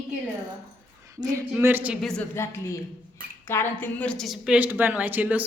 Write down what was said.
केलं बाबा. मिरची. मिरची भिजत घातली, कारण ती मिरचीची पेस्ट बनवायची, लसूण.